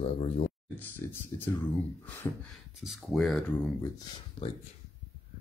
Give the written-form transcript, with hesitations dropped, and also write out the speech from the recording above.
It's a room. It's a squared room with like.